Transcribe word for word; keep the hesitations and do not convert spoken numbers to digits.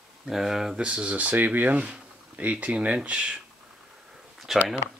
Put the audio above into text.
Uh, this is a Sabian eighteen inch China.